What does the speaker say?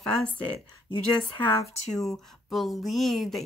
Manifest it. You just have to believe that.